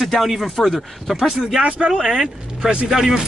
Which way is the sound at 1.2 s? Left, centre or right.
Centre.